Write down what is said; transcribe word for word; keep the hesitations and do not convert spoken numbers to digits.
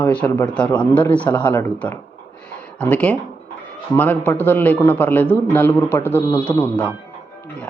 సమావేశాలు పెడతారు, అందరినీ సలహాలు అడుగుతారు. అందుకే మనకు పట్టుదల లేకున్నా పర్లేదు, నలుగురు పట్టుదలతో ఉందాం.